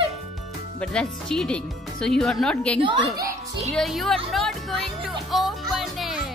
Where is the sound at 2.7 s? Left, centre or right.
Right.